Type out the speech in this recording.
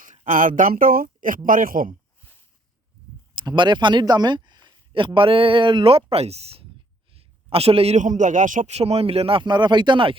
আর দামটাও একবারে কম, একবারে পানির দামে, একবারে লো প্রাইস। আসলে এরকম জায়গা সব সময় মিলে না, আপনারা পাইতা নায়।